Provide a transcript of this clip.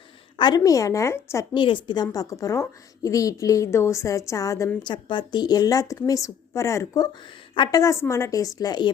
அருமையான சட்னி ரெசிபி தான் பார்க்க போகிறோம். இது இட்லி, தோசை, சாதம், சப்பாத்தி எல்லாத்துக்குமே சூப்பராக இருக்கும். அட்டகாசமான டேஸ்ட்டில்.